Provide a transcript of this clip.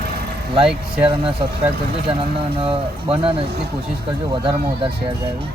Like, share અને subscribe કરજો ચેનલને, અને બને ને એટલી કોશિશ કરજો વધારેમાં વધારે શેર જાય એવું.